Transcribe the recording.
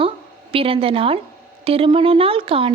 பிறந்த நாள், திருமண நாள் காண.